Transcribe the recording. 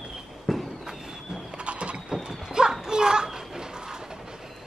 Takmıyor.